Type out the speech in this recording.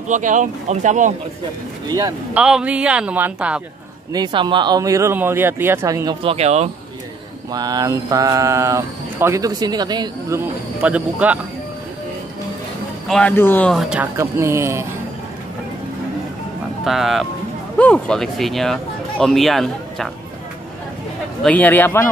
Vlog ya Om. Om siapa Om? Lian. Om Lian, mantap. Ini sama Om Irul mau lihat-lihat saling ngevlog ya Om. Iya. Mantap. Waktu itu kesini katanya belum pada buka. Waduh, cakep nih. Mantap. Koleksinya Om Ian, cakep. Lagi nyari apa?